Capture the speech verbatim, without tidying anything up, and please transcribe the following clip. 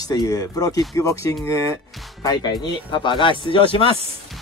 というプロキックボクシング大会にパパが出場します。